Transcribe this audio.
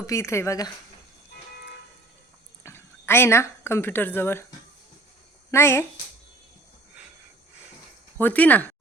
टोपी इथं आहे बघा, आहे ना कम्प्युटरजवळ? नाही आहे? होती ना.